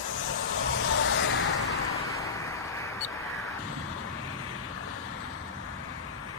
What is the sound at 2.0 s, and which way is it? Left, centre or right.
Vehicle, centre.